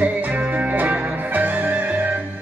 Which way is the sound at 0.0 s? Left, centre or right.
Right.